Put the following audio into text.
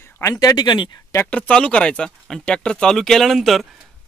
आणि त्या ठिकाणी ट्रॅक्टर चालू करायचा आणि ट्रॅक्टर चालू केल्यानंतर.